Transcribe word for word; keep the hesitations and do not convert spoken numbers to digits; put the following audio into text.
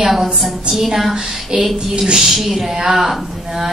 Con Santina e di riuscire a